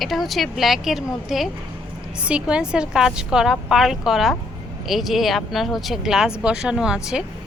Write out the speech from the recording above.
এটা হচ্ছে ব্ল্যাকের মধ্যে সিকোয়েন্সের কাজ করা, পার্ল করা। এই যে আপনার হচ্ছে গ্লাস বসানো আছে।